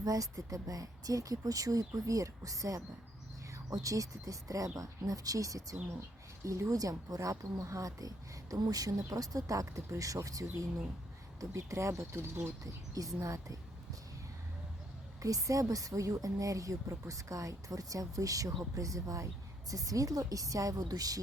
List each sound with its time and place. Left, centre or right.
0.0 s a woman's voice: right
12.9 s a woman's voice: right
15.2 s a woman's voice: right